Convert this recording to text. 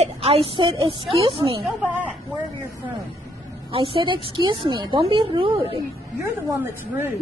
I said, excuse me. Go back wherever you're from. I said, excuse me. Don't be rude. You're the one that's rude.